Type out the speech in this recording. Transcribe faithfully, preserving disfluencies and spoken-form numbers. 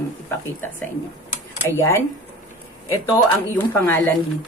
Ipakita sa inyo. Ayan. Ito ang iyong pangalan dito.